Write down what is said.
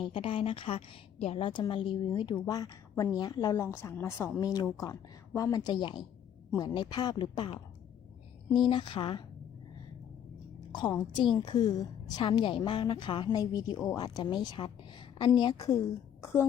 ก็ได้นะคะ เดี๋ยวเราจะมารีวิวให้ดูว่าวันนี้เราลองสั่งมา2เมนูก่อน ว่ามันจะใหญ่เหมือนในภาพหรือเปล่า นี่นะคะ ของจริงคือชามใหญ่มากนะคะ ในวิดีโออาจจะไม่ชัด อันนี้คือเครื่อง